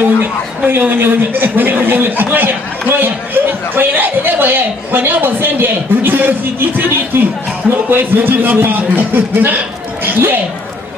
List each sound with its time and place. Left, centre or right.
0.7 s speech: right